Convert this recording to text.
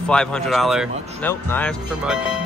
$500. Nope, not asking for much.